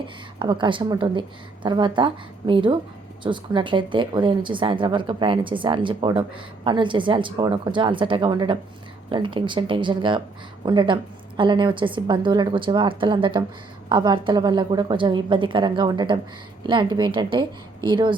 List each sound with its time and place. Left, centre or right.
0.3 s a woman's voice: centre